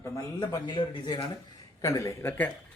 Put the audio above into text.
നല്ല ഭംഗിയുള്ള ഒരു ഡിസൈനാണ്, കണ്ടില്ലേ ഇതൊക്കെ.